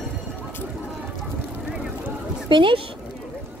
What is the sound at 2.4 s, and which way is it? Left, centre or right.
Speech, right.